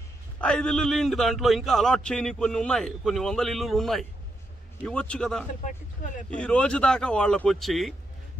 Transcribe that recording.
5 ఇల్లు లేండి, దాంట్లో ఇంకా అలాట్ చేయని కొన్ని ఉన్నాయి, కొన్ని వందల ఇల్లులు ఉన్నాయి, ఇవ్వచ్చు కదా. ఈ రోజు దాకా వాళ్ళకు వచ్చి.